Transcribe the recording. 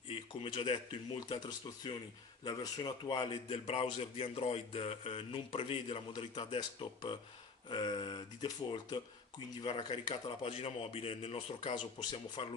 E come già detto in molte altre situazioni, la versione attuale del browser di Android non prevede la modalità desktop di default, quindi verrà caricata la pagina mobile. Nel nostro caso possiamo farlo.